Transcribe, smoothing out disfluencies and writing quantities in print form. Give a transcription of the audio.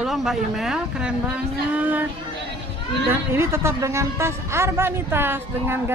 Halo Mbak Imel, keren banget. Dan ini tetap dengan tas Arbanitas dengan